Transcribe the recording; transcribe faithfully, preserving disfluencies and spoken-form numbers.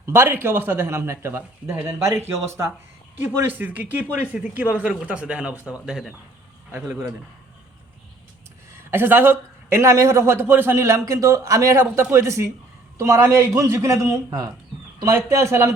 বাড়ির কি অবস্থা দেখেন আপনি একটা বার দেখে দেন বাড়ির কি অবস্থা, কি পরিস্থিতি, কি- কি পরিস্থিতি কিভাবে করে ঘুরতেছে দেখেন অবস্থা, দেখে দেন, আর ঘুরে দেন। আচ্ছা যাই হোক, এর না আমি হয়তো হয়তো পরিচয় নিলাম, কিন্তু আমি এটা বক্তব্য কয়ে দিছি, তোমার আমি এই গুঞ্জি কিনে দেবো, হ্যাঁ। তোমার এই তেল সেল আমি।